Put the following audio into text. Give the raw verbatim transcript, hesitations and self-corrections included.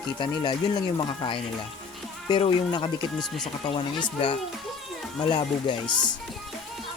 Kita nila, yun lang yung makakain nila. Pero yung nakadikit mismo sa katawan ng isda, malabo, guys.